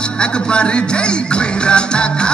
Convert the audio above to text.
একবার যেই ঘুইরা তাকা।